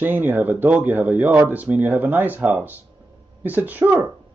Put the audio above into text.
You have a dog, you have a yard, it means you have a nice house. He said, sure.